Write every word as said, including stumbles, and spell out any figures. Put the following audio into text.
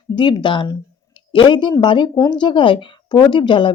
দীপদান। এই দিন বাড়ির কোন জায়গায় প্রদীপ জ্বালাবেন?